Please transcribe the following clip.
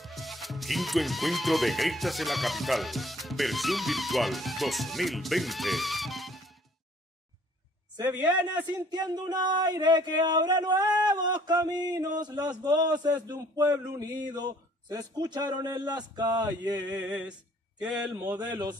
Quinto Encuentro de Gaitas en la Capital, versión virtual 2020. Se viene sintiendo un aire que abre nuevos caminos, las voces de un pueblo unido se escucharon en las calles, que el modelo